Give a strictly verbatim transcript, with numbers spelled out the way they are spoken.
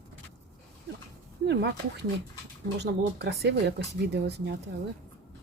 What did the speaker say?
Нема кухні. Можна було б красиво якось відео зняти, але.